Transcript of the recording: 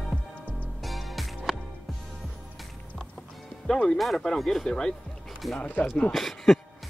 Don't really matter if I don't get it there, right? No, it does not.